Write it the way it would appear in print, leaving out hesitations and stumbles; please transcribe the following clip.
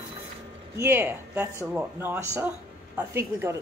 Yeah, that's a lot nicer. I think we got it.